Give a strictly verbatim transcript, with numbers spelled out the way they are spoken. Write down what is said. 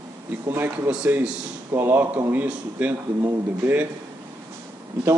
E como é que vocês colocam isso dentro do MongoDB? Então,